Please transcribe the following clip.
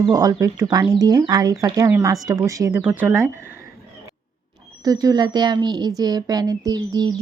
অল্প একটু পানি দিয়ে। আর এই ফাঁকে আমি মাছটা বসিয়ে দেবো চুলায়। তো চুলাতে আমি এই যে প্যানে তেল দিয়ে।